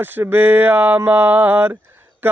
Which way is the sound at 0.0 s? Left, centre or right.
Right.